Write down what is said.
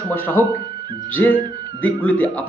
সমস্যা হোক, যে দিকগুলিতে।